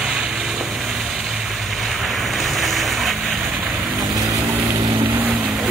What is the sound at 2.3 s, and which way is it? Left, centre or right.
Vehicle, centre.